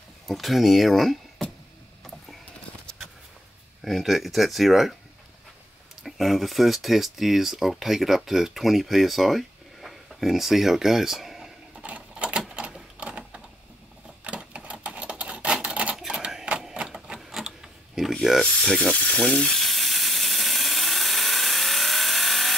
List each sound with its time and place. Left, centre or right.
0.3 s speech: centre
3.8 s speech: centre
6.0 s speech: centre
11.8 s typewriter: right
13.0 s a sound: right
14.2 s sewing machine: right
14.9 s a sound: right
16.7 s typewriter: right
17.1 s a sound: centre
18.4 s mechanisms: left
18.7 s sizzle: centre
18.9 s speech: left
19.2 s a sound: centre